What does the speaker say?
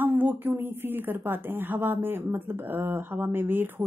हम वो क्यों नहीं फील कर पाते हैं? हवा में, मतलब हवा में वेट हो।